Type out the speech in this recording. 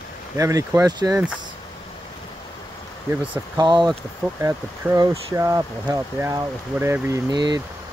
If you have any questions, give us a call at the pro shop. We'll help you out with whatever you need.